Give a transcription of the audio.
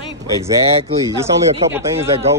Exactly. It's only a couple things that go.